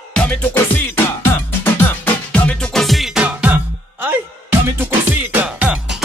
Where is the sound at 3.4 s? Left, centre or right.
Centre.